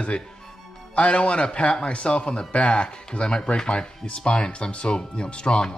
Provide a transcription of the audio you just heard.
I don't want to pat myself on the back because I might break my spine because I'm so strong.